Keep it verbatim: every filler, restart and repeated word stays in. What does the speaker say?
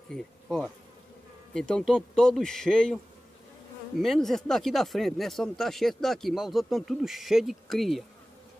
Aqui, ó. Então estão todos cheios, menos esse daqui da frente, né? Só não tá cheio esse daqui, mas os outros estão tudo cheios de cria.